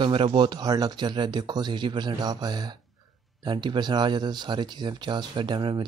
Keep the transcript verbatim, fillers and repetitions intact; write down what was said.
मेरा बहुत hard luck चल रहा है। देखो sixty percent of आया है, नाइन्टी परसेंट आ जाता है तो सारी चीज़ें पचास रुपये डायमंड मिलती।